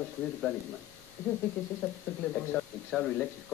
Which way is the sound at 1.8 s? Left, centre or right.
Centre.